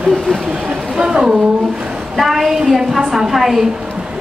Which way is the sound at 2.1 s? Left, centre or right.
Centre.